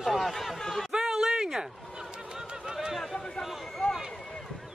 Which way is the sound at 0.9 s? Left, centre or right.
Centre.